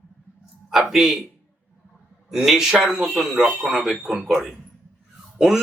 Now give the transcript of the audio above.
আপনি নেশার মতন রক্ষণাবেক্ষণ করেন।